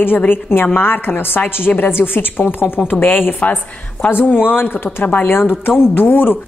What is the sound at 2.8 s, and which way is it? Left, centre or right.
Speech, left.